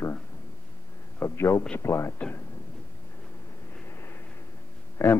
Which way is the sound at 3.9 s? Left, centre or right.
Left.